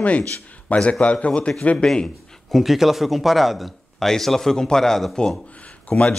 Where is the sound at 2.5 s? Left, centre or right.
Centre.